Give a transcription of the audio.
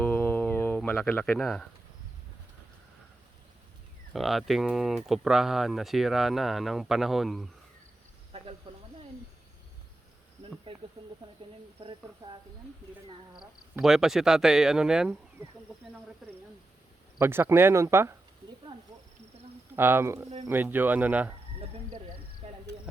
Malaki-laki na. Ang ating kuprahan nasira na ng panahon. Tagal pa naman na yan. Noon pa'y gustong gusto na kanya repair sa akin yan. Hindi na nahaharap. Buhay pa si tatay, eh, ano na yan? Gustong gusto niya ng repair yan. Bagsak na yan noon pa? Hindi pa po. Hindi pa lang. Ah, medyo ano na. November yan. Kailan di yan.